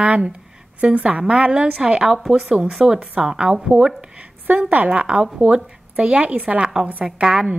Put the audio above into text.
าน ซึ่งสามารถเลือกใช้ Output สูงสุด 2 Output ซึ่งแต่ละ Output จะแยกอิสระออกจากกัน